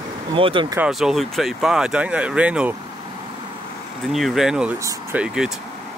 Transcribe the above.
Modern cars all look pretty bad. I think that Renault, the new Renault, looks pretty good.